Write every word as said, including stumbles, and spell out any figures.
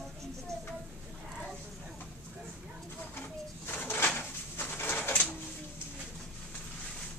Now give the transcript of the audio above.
(no speech)